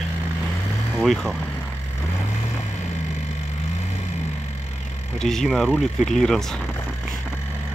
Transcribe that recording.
Выехал. Резина рулит и клиренс.